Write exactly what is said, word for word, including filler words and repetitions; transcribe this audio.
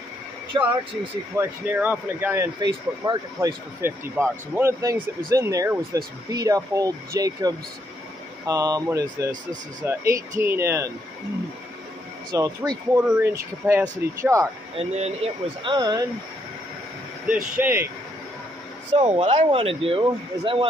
Chucks, you can see collection there, off in a guy on Facebook Marketplace for fifty bucks. And one of the things that was in there was this beat up old Jacobs, um, what is this? This is a eighteen N. So three quarter inch capacity chuck. And then it was on this shank. So what I want to do is I want